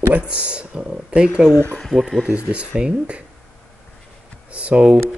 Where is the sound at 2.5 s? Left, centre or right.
Right.